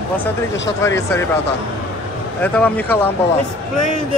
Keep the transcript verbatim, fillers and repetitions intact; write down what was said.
Посмотрите, что творится, ребята. Это вам не халам-балам.